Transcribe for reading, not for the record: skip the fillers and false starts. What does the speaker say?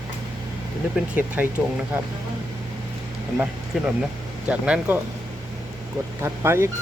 ตัวนี้เป็นเขตไทจงนะครับ เห็นไหมขึ้นแบบนี้จากนั้นก็ กดถัดไปอีก